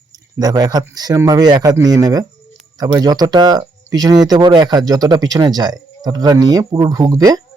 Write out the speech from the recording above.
দেখো এক হাত সেরমভাবেই এক হাত নিয়ে নেবে। তারপরে যতটা পিছনে যেতে পারো এক হাত যতটা পিছনে যায় ততটা নিয়ে পুরো ঢুকবে।